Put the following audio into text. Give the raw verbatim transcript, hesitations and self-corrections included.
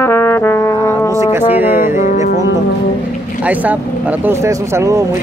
Ah, música así de, de, de fondo. Ahí está, para todos ustedes un saludo muy